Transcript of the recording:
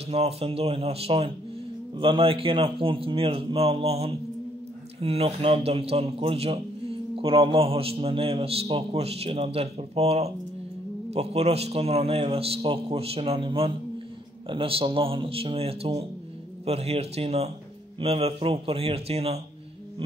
Na ofendojnë, na shajnë dhe na i kena punë të mirë me Allahun, nuk na dëmton kurgjë. Kur Allahu është me neve, s'ka kush që na del përpara, po kur është kundra neve, s'ka kush që na nimon. E lus Allahun që me jetu për hir tina, me vepru për hir tina.